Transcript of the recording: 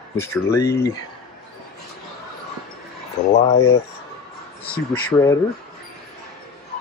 Mr. Lee, Goliath, Super Shredder.